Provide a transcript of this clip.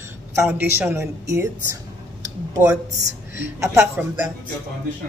foundation on it. But apart from that, Put your foundation.